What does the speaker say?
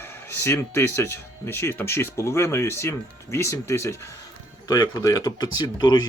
7 тисяч, не 6, там 6,5, 7, 8 тисяч. То як продає. Тобто ці дорогі.